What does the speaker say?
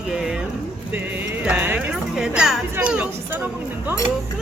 네, 알겠습니다. 이렇게 딱. 피자는 역시 썰어 먹는 거?